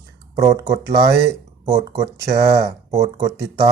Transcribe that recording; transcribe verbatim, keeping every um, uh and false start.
โปรดกดไลค์ โปรดกดแชร์ โปรดกดติดตาม